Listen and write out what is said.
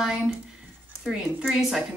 3 and 3, so I can